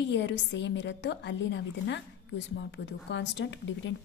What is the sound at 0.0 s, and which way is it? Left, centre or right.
A woman's voice, left.